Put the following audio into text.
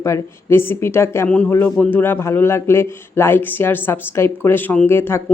পারে। রেসিপিটা কেমন হলো বন্ধুরা, ভালো লাগলে like, share, subscribe করে সঙ্গে থাকুন।